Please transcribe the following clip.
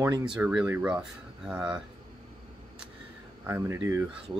Mornings are really rough. I'm going to do